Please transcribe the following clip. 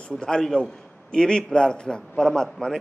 સુધારી લઉં એવી પ્રાર્થના પરમાત્માને.